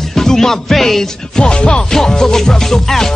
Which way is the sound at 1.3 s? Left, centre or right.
Left.